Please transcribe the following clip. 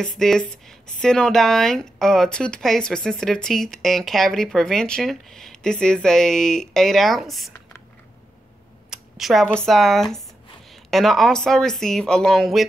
It's this Sensodyne toothpaste for sensitive teeth and cavity prevention. This is a 8-ounce travel size. And I also received, along with